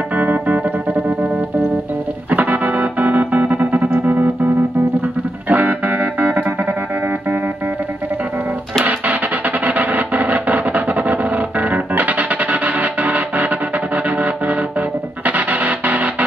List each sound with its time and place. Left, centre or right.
0.1 s music: right
2.3 s music: right
8.8 s music: right